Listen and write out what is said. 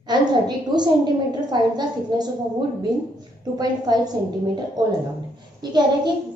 And 32 centimeter, find the thickness of a wood beam 2.5 centimeter all around. ये कह रहा है कि